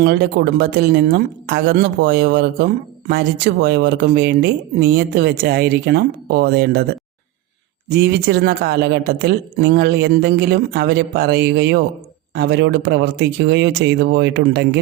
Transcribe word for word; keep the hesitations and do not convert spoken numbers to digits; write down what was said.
നിങ്ങളുടെ കുടുംബത്തിൽ നിന്നും അകന്നു പോയവർക്കും മരിച്ചു പോയവർക്കും വേണ്ടി നിയ്യത്ത് വെച്ചായിരിക്കണം ഓതേണ്ടത്. ജീവിച്ചിരുന്ന കാലഘട്ടത്തിൽ നിങ്ങൾ എന്തെങ്കിലും അവരെ പറയുകയോ അവരോട് പ്രവർത്തിക്കുകയോ ചെയ്തു പോയിട്ടുണ്ടെങ്കിൽ.